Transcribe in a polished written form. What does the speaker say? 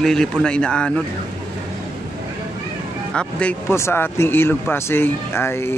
Lilipon na inaanod. Update po sa ating Ilog Pasig ay